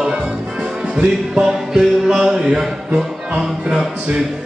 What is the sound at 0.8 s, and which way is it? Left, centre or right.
Music, right.